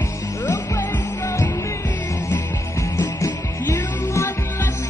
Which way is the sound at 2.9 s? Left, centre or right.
Left.